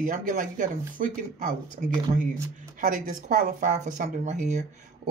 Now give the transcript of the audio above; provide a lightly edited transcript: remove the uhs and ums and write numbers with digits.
I'm getting like you got them freaking out. I'm getting right here. How they disqualify for something right here.